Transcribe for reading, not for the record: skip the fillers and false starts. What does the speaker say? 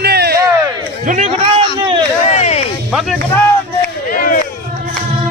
जुलि गोदाननि बाजै गोदाननि।